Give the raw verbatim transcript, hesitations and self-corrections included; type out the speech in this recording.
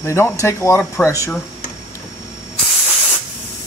They don't take a lot of pressure.